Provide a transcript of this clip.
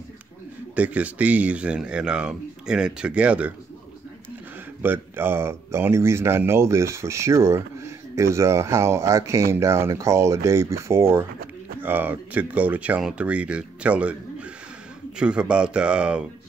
Thick as thieves and in it together. But the only reason I know this for sure is how I came down and called a day before to go to Channel 3 to tell the truth about the